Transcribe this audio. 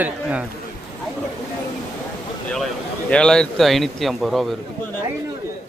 7550 ரூபா இருக்குது.